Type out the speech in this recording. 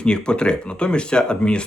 Потреб. Натомість ця адміністрація.